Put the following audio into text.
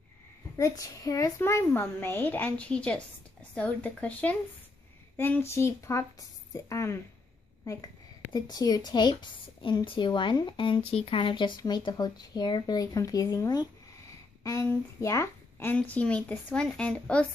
The chairs my mum made, and she just sewed the cushions. Then she popped like the two tapes into one, and she kind of just made the whole chair really confusingly. And yeah, and she made this one, and also.